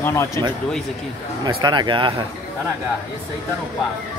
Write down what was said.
Uma notinha de 2 aqui. Mas tá na garra. Tá na garra. Esse aí tá no papo.